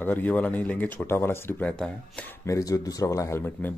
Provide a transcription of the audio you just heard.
अगर ये वाला नहीं लेंगे, छोटा वाला सिर्फ रहता है, मेरे जो दूसरा वाला हेलमेट में।